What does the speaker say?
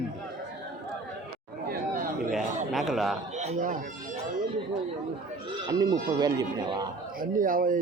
ఇవే మేకలు? అన్నీ 30,000 చెప్పినావా? అన్నీ 50.